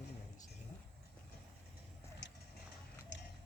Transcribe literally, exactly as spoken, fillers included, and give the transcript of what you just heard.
Sir.